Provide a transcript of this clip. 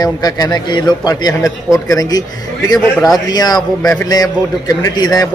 उनका कहना है कि ये लोग पार्टियां हमें सपोर्ट करेंगी, लेकिन वो बरादरियाँ, वो महफिलें, वो जो कम्युनिटीज़ हैं।